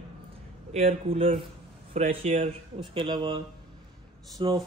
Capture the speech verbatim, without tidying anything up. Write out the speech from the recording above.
Air cooler, fresh air, उसके अलावा snow.